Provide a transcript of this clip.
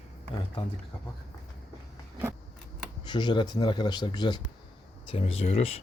Evet, dandik bir kapak. Şu jelatinleri arkadaşlar güzel temizliyoruz.